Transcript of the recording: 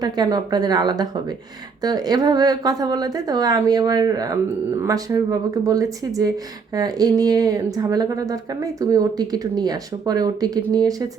কেন আপনাদের আলাদা হবে? তো এভাবে কথা বলাতে তো আমি আবার মাশরাফির বাবাকে বলেছি যে এ নিয়ে ঝামেলা করার দরকার নেই, তুমি ওর টিকিটও নিয়ে আসো। পরে ওর টিকিট নিয়ে এসেছে।